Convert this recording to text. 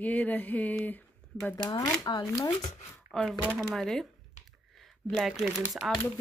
ये रहे बादाम, आलमंड्स और वो हमारे ब्लैक रेजन्स। आप लोग।